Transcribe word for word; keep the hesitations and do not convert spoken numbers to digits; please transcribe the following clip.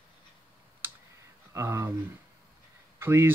Um, please.